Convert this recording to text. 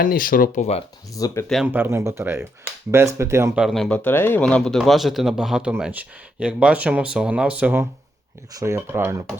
Шуруповерт з 5 амперною батареєю. Без 5 амперної батареї вона буде важити набагато менше. Як бачимо, всього-навсього, якщо я правильно